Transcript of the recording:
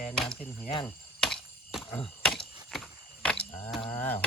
น้ำขึ้นเฮียง